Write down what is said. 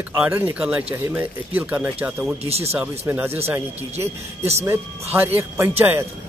Order निकलना चाहिए। मैं अपील करना चाहता हूँ डीसी साहब, इसमें नज़रसानी कीजिए। इसमें हर एक पंचायत में।